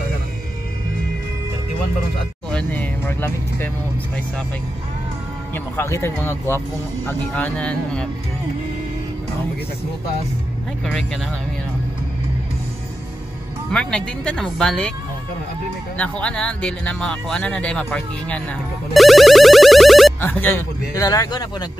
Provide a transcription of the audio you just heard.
31 baron sa Ko ano eh, murag lamig kay mo sakay-sakay. Nya makakita mga gwapong agianan, mga Ako pagita prutas. Ay, correct ka na lang. You know. Mark, nagtinda na magbalik. Oh, karon abri may ka. Naku ana, dili na makakuha na dahil maparkingan na. Sila largo na po nag.